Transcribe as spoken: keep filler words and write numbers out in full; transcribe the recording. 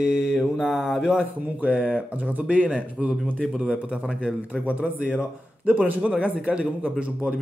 Una Viola che comunque ha giocato bene, soprattutto il primo tempo dove poteva fare anche il tre quattro a zero. Dopo nel secondo, ragazzi, il Cagliari comunque ha preso un po' di